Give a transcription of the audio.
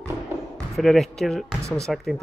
För det räcker som sagt inte.